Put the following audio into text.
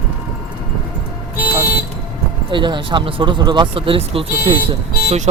আর এই দেখেন সামনে ছোট ছোট বাচ্চাদের স্কুল ছুটি হয়েছে, শৈশব।